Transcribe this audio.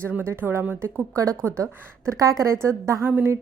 मध्ये ठेवल्यामुळे ते खूप कडक होतं. तर काय करायचं, 10 मिनिट.